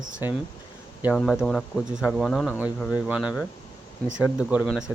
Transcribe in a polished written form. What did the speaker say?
Same যেমন ভাই তোমরা কচু শাক বানাও না, ওইভাবেই বানাবে, কিন্তু সেদ্ধ করবে না।